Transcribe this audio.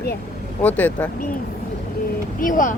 Вот это. Пила.